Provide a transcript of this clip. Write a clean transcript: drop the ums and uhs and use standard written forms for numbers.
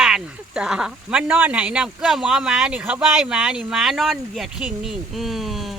าน จ้า มันนอนให้น้ำเกลือหมอหมานี่เขาบ้ายหมานี่หมานอนเหยียดคิงนิ่ง อืม